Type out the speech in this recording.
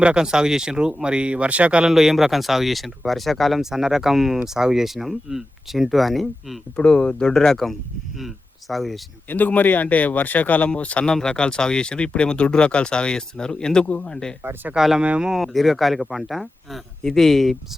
రకం సాగు చేసిండ్రు? మరి వర్షాకాలంలో ఏం రకం సాగు చేసిండ్రు? వర్షాకాలం సన్న రకం సాగు చేసినాం, చింటూ అని. ఇప్పుడు దొడ్డు రకం సాగు చేసినాం. ఎందుకు మరి అంటే వర్షాకాలం సన్న రకాలు సాగు చేసిండ్రు, ఇప్పుడేమో దొడ్డు రకాలు సాగు చేస్తున్నారు, ఎందుకు అంటే? వర్షాకాలం ఏమో దీర్ఘకాలిక పంట, ఇది.